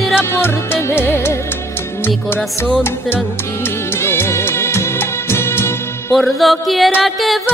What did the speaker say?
Por tener mi corazón tranquilo. Por doquiera que